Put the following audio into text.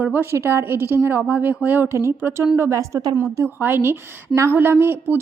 করব, সেটা আর এডিটিংয়ের অভাবে হয়ে ওঠেনি, প্রচণ্ড ব্যস্ততার মধ্যে হয়নি। না হলে আমি পুজো।